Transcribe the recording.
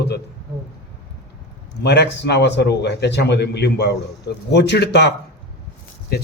होतं. मरॅक्स नावाचा रोग आहे, त्याच्यामध्ये लिंबू आवडतं. गोचिड ताप.